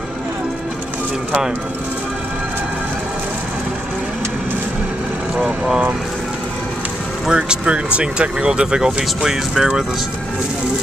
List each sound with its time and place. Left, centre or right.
5.3 s vehicle: centre
7.2 s speech: centre